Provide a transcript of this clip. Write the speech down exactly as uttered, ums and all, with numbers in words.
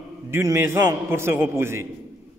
d'une maison pour se reposer.